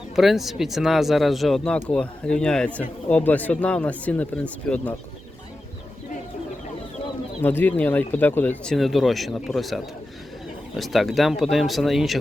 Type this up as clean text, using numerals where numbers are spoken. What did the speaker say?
В принципі, ціна зараз вже однакова, рівняється. Область одна, у нас ціни, в принципі, однакові. Надвірні навіть подекуди ціни дорожчі на поросята. Ось так, йдемо подивимося на інших.